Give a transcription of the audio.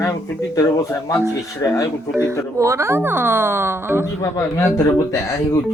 아이고 주디 들어보세요. 만지기 싫어. 아이고 주디 들어보. 뭐라노? 주디 봐봐 얼마나 들어본대. 아이고.